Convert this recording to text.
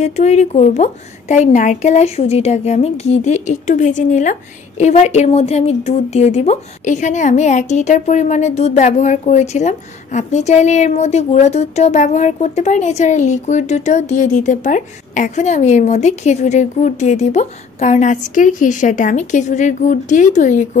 তৈরি করব, তাই নারকেল আর সুজিটাকে আমি ঘি দিয়ে একটু ভেজে নিলাম। এবার এর মধ্যে আমি দুধ দিয়ে দিব। এখানে আমি 1 লিটার পরিমাণে দুধ ব্যবহার করেছিলাম। আপনি চাইলে এর মধ্যে গুঁড়া দুধটাও ব্যবহার করতে পারেন, এছাড়া লিকুইড দুধটাও দিয়ে দিতে পারেন। এখন আমি এর মধ্যে খেজুরের গুড় দিয়ে দিব, কারণ আজকের খিরসাটা আমি খেজুরের গুড় দিয়েই তৈরি করব।